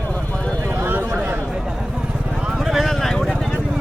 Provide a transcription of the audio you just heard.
কোনো ভেজাল নাই।